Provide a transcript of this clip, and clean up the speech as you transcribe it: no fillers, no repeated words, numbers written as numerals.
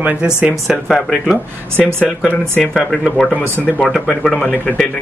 మంచి same self fabric లో, same self colour and same fabric లో బాటమ్ వస్తుంది. బాటమ్ పైన కూడా మళ్ళీ ఇక్కడ టైలరింగ్.